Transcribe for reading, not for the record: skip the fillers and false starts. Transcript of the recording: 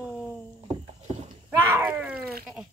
Rar.